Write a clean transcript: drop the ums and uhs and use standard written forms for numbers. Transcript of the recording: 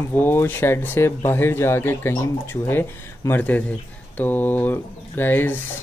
वो शेड से बाहर जाके कहीं चूहे मरते थे। तो गाइस।